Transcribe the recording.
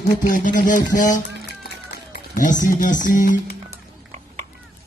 Groupe Manava Ofa. Merci, merci.